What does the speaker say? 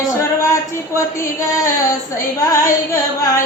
सर्वाची पोती ग सईबाई ग बाई.